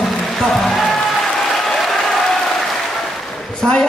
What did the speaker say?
Saya.